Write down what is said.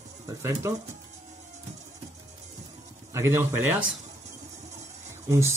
Perfecto. Aquí tenemos peleas. Un